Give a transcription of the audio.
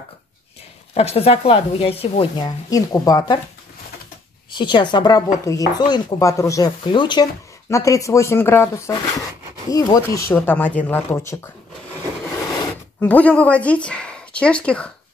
Так что закладываю я сегодня инкубатор. Сейчас обработаю яйцо. Инкубатор уже включен на 38 градусов. И вот еще там один лоточек. Будем выводить чешских.